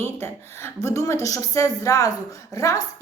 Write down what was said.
Ви думаєте, що все зразу раз.